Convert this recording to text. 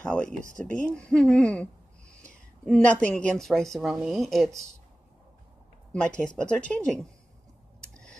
How it used to be. Nothing against Rice-A-Roni. It's my taste buds are changing.